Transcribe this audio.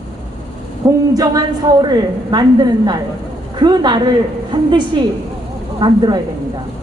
공정한 서울을 만드는 날, 그 날을 반드시 만들어야 됩니다.